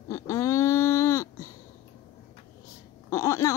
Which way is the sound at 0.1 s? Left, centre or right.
Centre.